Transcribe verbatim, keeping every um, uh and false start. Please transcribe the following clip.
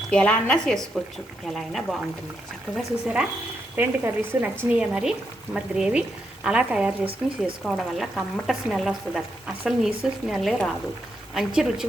ఎలా అన్నా చేసుకోవచ్చు, ఎలా అయినా బాగుంటుంది. చక్కగా చూసారా, రెండు కర్రీస్ నచ్చినాయా మరి? మరి గ్రేవీ అలా తయారు చేసుకుని చేసుకోవడం వల్ల కమ్మట స్మెల్ వస్తుంది, అసలు నీసు స్మెల్లే రాదు, మంచి రుచి.